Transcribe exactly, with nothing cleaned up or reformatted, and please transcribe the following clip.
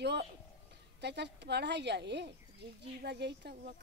जो तै पढ़ाई जाए जी जीवा जाई तो।